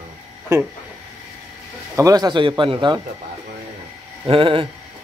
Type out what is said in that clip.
Kabalo sa suyupan na to? Ito pa ako na yan.